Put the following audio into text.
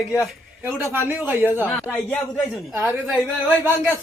গিয়া, এগুটা পানিও খাইয়া যাও। না, যাই গিয়া, বুঝাইছো নি? আরে যাইবা, ওই ভাঙ্গা।